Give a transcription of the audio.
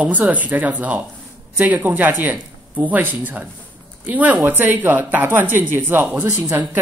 红色的取代掉之后，这个共价键不会形成，因为我这一个打断键结之后，我是形成。